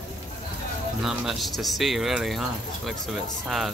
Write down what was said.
Not much to see really, huh? Looks a bit sad.